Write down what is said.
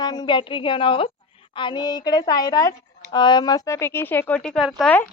आम्ही बॅटरी घेऊन आहोत आणि इकडे साईराज मस्तपैकी शेकोटी करतोय.